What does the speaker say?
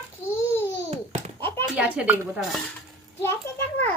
কি? কি আছে দেখবো তারা। কি আছে দেখবো।